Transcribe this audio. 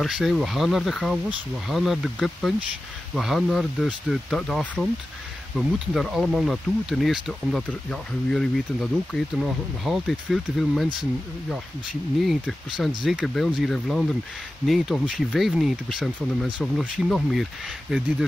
Zijn. We gaan naar de chaos, we gaan naar de gut punch, we gaan naar dus de afgrond. We moeten daar allemaal naartoe. Ten eerste omdat er, ja, jullie weten dat ook, er nog altijd veel te veel mensen, ja, misschien 90%, zeker bij ons hier in Vlaanderen, 90 of misschien 95% van de mensen, of misschien nog meer, die dus